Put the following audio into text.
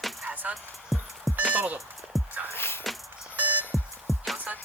다섯, 떨어져. 여섯.